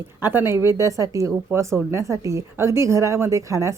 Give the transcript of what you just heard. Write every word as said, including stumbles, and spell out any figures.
आता नैवेद्यासाठी, उपवास सोडण्यासाठी, अगदी घरामध्ये खाण्यासाठी.